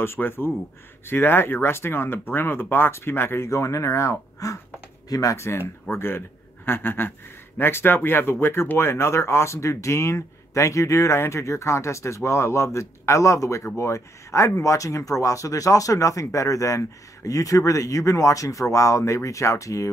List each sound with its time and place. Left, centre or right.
0.0 s a man's voice: left